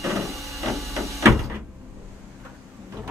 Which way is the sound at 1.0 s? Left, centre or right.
Right.